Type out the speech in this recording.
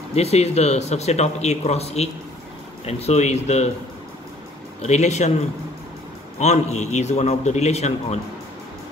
This is the subset of A cross A, and so is the relation on A is one of the relation on.